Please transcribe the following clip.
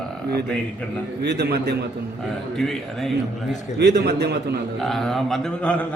आपल्या इकडनं? विविध माध्यमातून. TV नाही आपलं. विविध माध्यमातून आलो. माध्यमातून.